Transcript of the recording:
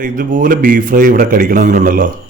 ഇതുപോലെ beef fry ഇവിടെ കഴിക്കണമെങ്കിലുണ്ടല്ലോ.